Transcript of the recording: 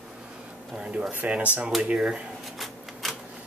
We're going to do our fan assembly here.